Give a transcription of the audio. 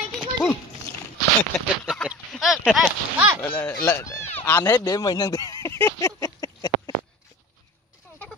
Ăn hết để mình.